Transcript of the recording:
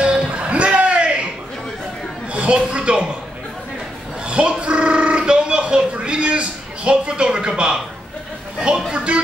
Nee! Godverdomme. Godverdomme, godverlinies, godverdomme kebab. Godverdomme.